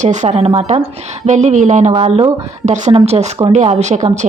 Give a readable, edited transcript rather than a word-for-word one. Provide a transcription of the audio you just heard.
చేస్తారనమాట. వెళ్ళి వీలైన వాళ్ళు దర్శనం చేసుకోండి, అభిషేకం.